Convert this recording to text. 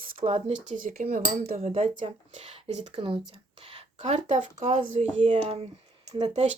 Складності, з якими вам доведеться зіткнутися. Карта вказує на те,